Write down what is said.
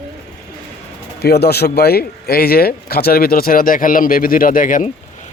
প্রিয় দর্শক ভাই, এই যে খাঁচার ভিতরে ছেড়ে দেখালাম, বেবি দুইটা দেখেন।